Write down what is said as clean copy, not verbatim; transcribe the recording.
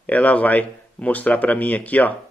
Ela vai mostrar para mim aqui, ó.